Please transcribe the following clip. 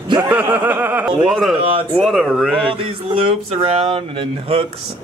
What a rig. All these loops around and then hooks.